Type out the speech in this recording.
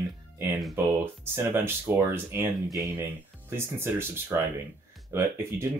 In both Cinebench scores and in gaming, please consider subscribing. But if you didn't